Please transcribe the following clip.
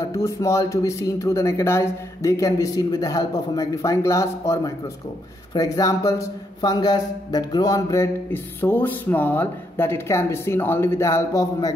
Too small to be seen through the naked eyes. They can be seen with the help of a magnifying glass or microscope. For example, fungus that grow on bread is so small that it can be seen only with the help of a